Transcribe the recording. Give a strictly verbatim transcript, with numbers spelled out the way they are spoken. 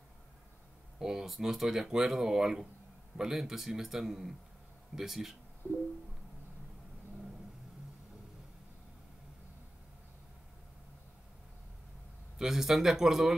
O no estoy de acuerdo o algo, ¿vale? Entonces sí necesitan decir. Entonces, ¿están de acuerdo?